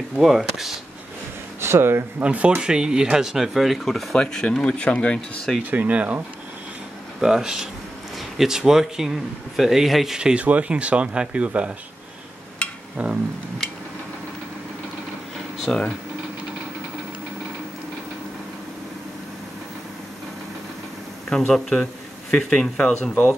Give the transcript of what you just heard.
It works. So, unfortunately it has no vertical deflection, which I'm going to see to now, but it's working, the EHT is working, so I'm happy with that. So, comes up to 15,000 volts.